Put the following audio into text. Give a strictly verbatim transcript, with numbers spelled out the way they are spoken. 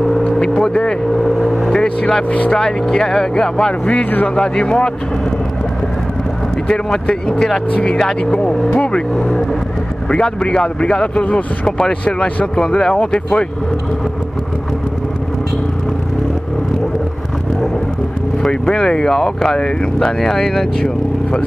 E poder ter esse lifestyle que é gravar vídeos, andar de moto e ter uma interatividade com o público. Obrigado, obrigado, obrigado a todos vocês que compareceram lá em Santo André. Ontem foi Foi bem legal, cara. Ele não tá nem aí, né, tio?